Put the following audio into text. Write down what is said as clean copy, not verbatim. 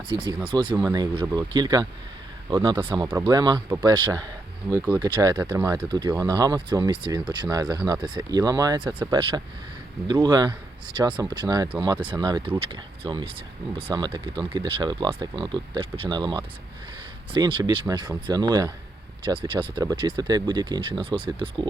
Всіх насосів, у мене їх вже було кілька. Одна та сама проблема. По-перше, ви коли качаєте, тримаєте тут його ногами, в цьому місці він починає загинатися і ламається. Це перше. Друге, з часом починають ламатися навіть ручки в цьому місці. Ну, бо саме такий тонкий дешевий пластик, воно тут теж починає ламатися. Все інше більш-менш функціонує. Час від часу треба чистити, як будь-який інший насос, від піску.